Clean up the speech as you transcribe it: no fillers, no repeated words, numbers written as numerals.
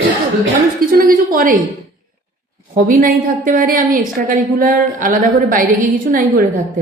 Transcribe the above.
মানুষ কিছু না কিছু করেই। হবি নাই থাকতে পারে, আমি এক্সট্রা কারিকুলার আলাদা করে বাইরে গিয়ে কিছু নাই করে থাকতে।